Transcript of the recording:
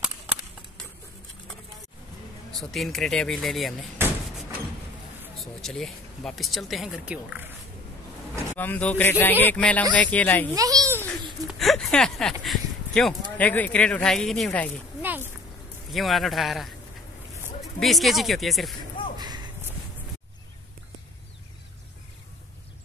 सो 3 क्रेटें अभी ले ली हमने। सो चलिए वापस चलते हैं घर की ओर। हम 2 क्रेट लाएंगे, एक मैं लाऊंगा एक ये लाएगी। नहीं। क्यों, एक क्रेट उठाएगी कि नहीं उठाएगी? नहीं। क्यों यार उठा रहा? 20 kg की होती है सिर्फ।